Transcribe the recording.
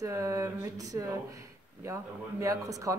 Mit ja, mehr Cross.